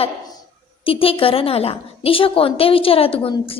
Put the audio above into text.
तिथे करण आला. निशा कोणत्या विचारात गुंतली.